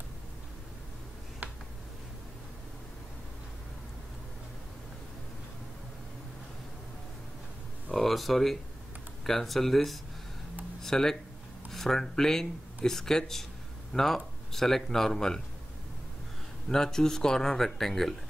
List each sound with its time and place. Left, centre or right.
1.4 s a sound: right
7.9 s speech: centre
10.8 s speech: centre
16.6 s speech: centre